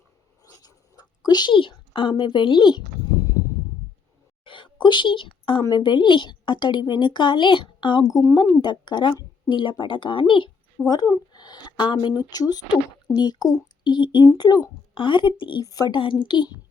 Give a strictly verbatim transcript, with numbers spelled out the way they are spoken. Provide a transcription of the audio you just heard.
ఖుషి ఆమె వెళ్ళి ఖుషి ఆమె వెళ్ళి అతడి వెనకాలే ఆ గుమ్మం దగ్గర నిలబడగానే వరుణ్ ఆమెను చూస్తూ, నీకు ఈ ఇంట్లో ఆరతి ఇవ్వడానికి.